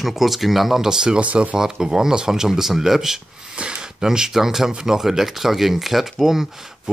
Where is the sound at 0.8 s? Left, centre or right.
Centre.